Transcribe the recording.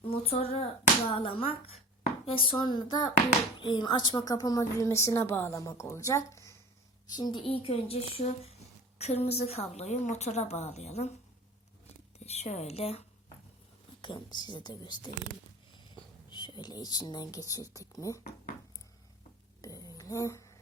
Motora bağlamak ve sonra da bu açma kapama düğmesine bağlamak olacak. Şimdi ilk önce şu kırmızı kabloyu motora bağlayalım. Şöyle bakın, size de göstereyim. Şöyle içinden geçirdik mi? Böyle.